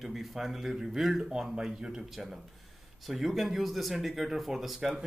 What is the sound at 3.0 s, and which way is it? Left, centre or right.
A man's voice, centre.